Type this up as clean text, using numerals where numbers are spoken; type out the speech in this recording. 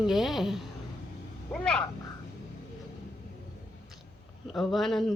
ನಿಂಗೆ? ಇಲ್ಲ. ಅವ್ವ, ನನ್ನ.